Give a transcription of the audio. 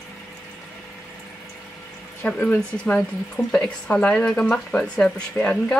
Ich habe übrigens diesmal die Pumpe extra leiser gemacht, weil es ja Beschwerden gab.